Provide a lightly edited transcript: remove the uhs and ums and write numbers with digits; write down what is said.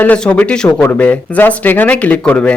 ছবিটি শো করবে। জাস্ট এখানে ক্লিক করবেন।